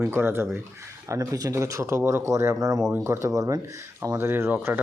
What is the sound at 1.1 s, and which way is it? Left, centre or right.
Speech, right.